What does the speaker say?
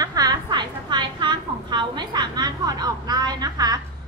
นะคะ สายสะพายข้างของเขาไม่สามารถถอดออกได้นะคะ